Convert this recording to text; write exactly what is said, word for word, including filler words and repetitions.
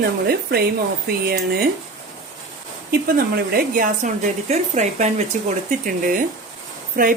നമ്മൾ flame off ചെയ്യാണ്. ഇപ്പം നമ്മളിവിടെ ഗ്യാസ് ഓൺ ചെയ്തിട്ട് ഒരു ഫ്രൈ പാൻ വെച്ച് കൊടുത്തിട്ടുണ്ട്. ഫ്രൈ.